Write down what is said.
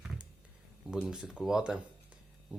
Будемо слідкувати.